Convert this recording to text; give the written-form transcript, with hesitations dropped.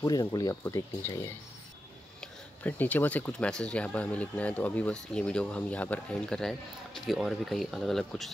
पूरी रंगोली आपको देखनी चाहिए। फ्रेंड नीचे बस एक कुछ मैसेज यहाँ पर हमें लिखना है, तो अभी बस ये वीडियो को हम यहाँ पर एंड कर रहे हैं, क्योंकि और भी कई अलग अलग कुछ।